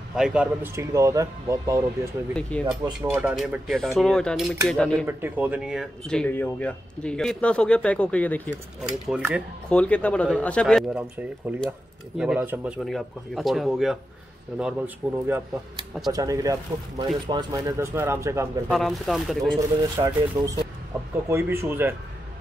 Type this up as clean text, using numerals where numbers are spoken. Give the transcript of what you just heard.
High carbon steel का होता है, बहुत पावर होती है इसमें भी। देखिए आपको स्नो हटानी है, मिट्टी हटानी है, स्नो हटानी, मिट्टी हटानी है, मिट्टी खोदनी है, उसके लिए ये हो गया। जी इतना हो गया पैक हो गया, ये देखिए। और ये खोल के इतना बड़ा। अच्छा भैया आराम से ये खुल गया, इतना बड़ा चम्मच बन गया आपका। ये फोर्क हो गया, नॉर्मल स्पून हो गया आपका। बचाने के लिए आपको -5 -10 में आराम से काम करता है, आराम से काम करेगा। 200 रुपये से स्टार्ट है, 200। आपका कोई भी शूज़ है।